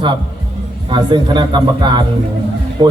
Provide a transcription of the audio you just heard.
ครับ ซึ่งคณะกรรมการผู้